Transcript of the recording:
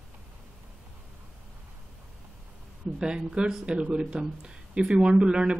Banker's algorithm. If you want to learn about